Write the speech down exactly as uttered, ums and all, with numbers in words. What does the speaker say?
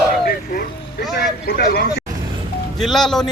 జిల్లాలోని.